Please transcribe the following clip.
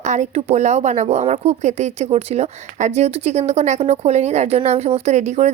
আর একটু পোলাও বানাবো, আমার খুব খেতে ইচ্ছে করছিল। আর যেহেতু চিকেন দোকান এখনও খোলেনি, তার জন্য আমি সমস্ত রেডি করে।